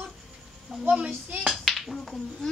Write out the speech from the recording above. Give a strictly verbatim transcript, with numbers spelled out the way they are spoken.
Ako may six.